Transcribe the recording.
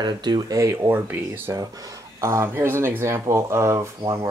To do A or B. So here's an example of one where